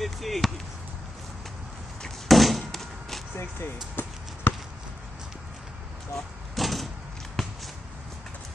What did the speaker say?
15. 16.